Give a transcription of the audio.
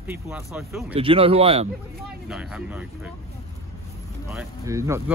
People outside filming. So do you know who I am? No, I have no clue. Right? Not.